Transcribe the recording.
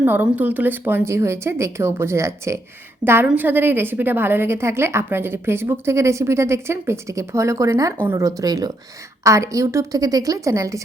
নরম তুলতুলে স্পঞ্জি হয়েছে দেখেও বোঝা যাচ্ছে। দারুণ স্বাদের এই রেসিপিটা ভালো লেগে থাকলে আপনারা যদি ফেসবুক থেকে রেসিপিটা দেখছেন, পেজটিকে ফলো করে নেওয়ার অনুরোধ রইল। আর ইউটিউব থেকে দেখলে চ্যানেলটি